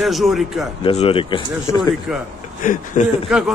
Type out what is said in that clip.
Для Жорика. Для Жорика. Для Жорика. Как он?